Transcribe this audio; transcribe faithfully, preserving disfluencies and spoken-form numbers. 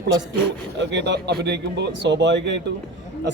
Plus two ഒക്കെ ആയിട്ട് അഭിനയിക്കുമ്പോൾ സ്വാഭാവികമായിട്ടും. ആ.